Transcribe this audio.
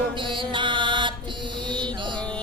નાથીને.